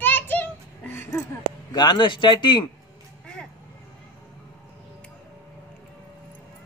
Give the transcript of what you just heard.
गाणं स्टार्टिंग.